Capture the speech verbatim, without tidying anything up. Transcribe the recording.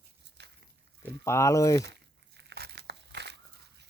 เป็นป่าเลย